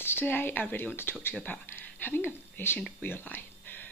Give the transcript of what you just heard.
Today I really want to talk to you about having a vision for your life.